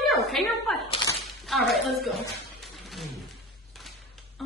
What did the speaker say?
You're okay, you're what? All right, let's go.